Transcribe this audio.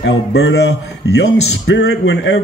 Alberta, Young Spirit whenever.